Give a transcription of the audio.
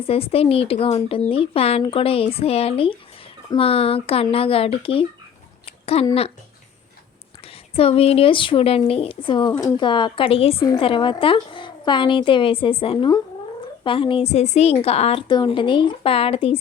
వేసేస్తే నీట్గా ఉంటుంది. ఫ్యాన్ కూడా వేసేయాలి మా కన్నగాడికి కన్నా. సో వీడియోస్ చూడండి. సో ఇంకా కడిగేసిన తర్వాత ఫ్యాన్ అయితే వేసేసాను. ఫ్యాన్ వేసేసి ఇంకా ఆరుతూ ఉంటుంది. ప్యాడ్ తీసి.